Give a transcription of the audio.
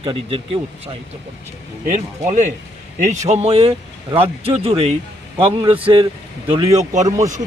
কারীদেরকে উৎসাহিত করছে। এর ফলে এই সময়ে রাজ্য জুড়েই কংগ্রেসের দলীয় কর্মসূচি।